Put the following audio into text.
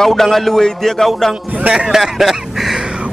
Gawdhan ali weydiye gawdhan.